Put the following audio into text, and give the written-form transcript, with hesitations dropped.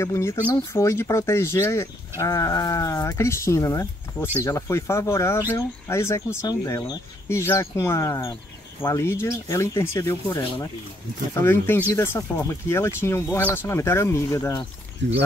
Bonita não foi de proteger a Cristina, né? Ou seja, ela foi favorável à execução dela, né? E já com a Lídia, ela intercedeu por ela, né? Então eu entendi dessa forma, que ela tinha um bom relacionamento, era amiga da...